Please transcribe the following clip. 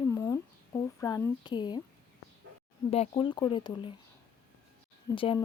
মন ও প্রাণকে ব্যাকুল করে তোলে। যেন।